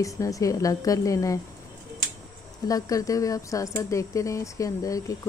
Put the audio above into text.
इस तरह से अलग कर लेना है। अलग करते हुए आप साथ साथ देखते रहें इसके अंदर कि।